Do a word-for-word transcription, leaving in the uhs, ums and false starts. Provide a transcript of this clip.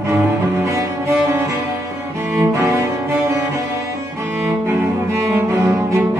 (no speech)